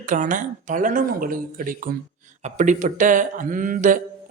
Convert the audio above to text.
பலனும் உங்களுக்கு கிடைக்கும். அப்படிப்பட்ட அந்த.